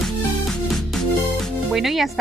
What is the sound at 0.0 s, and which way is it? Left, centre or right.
Speech, centre.